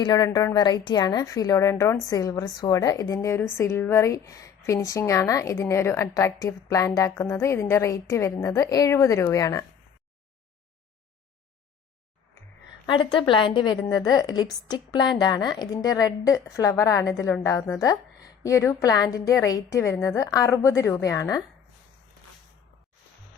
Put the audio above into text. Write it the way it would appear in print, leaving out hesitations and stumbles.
Philodendron വെറൈറ്റിയാണ് philodendron silver sword. ഇതിന്റെ ഒരു സിൽവറി ഫിനിഷിംഗ് ആണ് ഇതിനെ ഒരു അട്രാക്റ്റീവ് പ്ലാന്റ് ആക്കുന്നത്. ഇതിന്റെ റേറ്റ് വരുന്നത് 70 രൂപയാണ്. അടുത്ത പ്ലാന്റ് വരുന്നത് ലിപ്സ്റ്റിക് പ്ലാന്റ് ആണ്. ഇതിന്റെ റെഡ് ഫ്ലവർ ആണ് ഇതിലുണ്ടാകുന്നത്. ഈ ഒരു പ്ലാന്റിന്റെ റേറ്റ് വരുന്നത് 60 രൂപയാണ്.